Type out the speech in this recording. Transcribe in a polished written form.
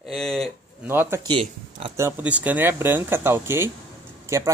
Nota que a tampa do scanner é branca, tá ok? Que é para